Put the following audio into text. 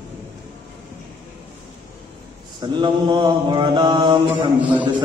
صلى الله على محمد.